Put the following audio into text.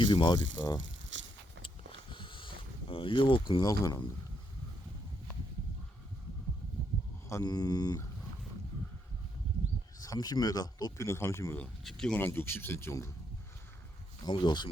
마을 있다. 이게 뭐 금강산입니다. 한 30m, 높이는 30m, 직경은 한 60cm 정도. 너무 좋습니다.